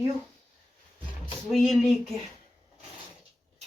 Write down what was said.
П'ю свої ліки.